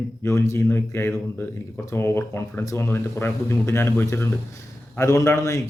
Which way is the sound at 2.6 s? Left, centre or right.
Left.